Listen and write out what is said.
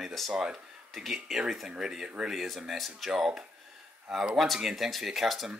Either side to get everything ready. It really is a massive job. But once again, thanks for your custom.